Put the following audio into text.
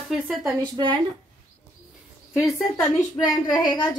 फिर से तनिष्क ब्रांड, फिर से तनिष्क ब्रांड रहेगा।